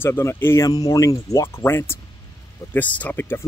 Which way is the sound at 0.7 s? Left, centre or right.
Left.